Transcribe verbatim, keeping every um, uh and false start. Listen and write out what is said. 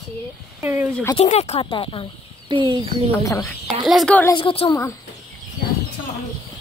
I think I caught that on big green one. Let's go, let's go to mom. Yeah, to mommy.